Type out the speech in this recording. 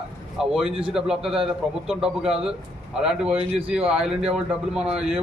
ఆ ఓఎన్జీసీ డబ్బులు వస్తుంది, అది ప్రభుత్వం డబ్బు కాదు. అలాంటి ఓఎన్జీసీ ఆయిల్ ఇండియా వాళ్ళ డబ్బులు మనం ఏ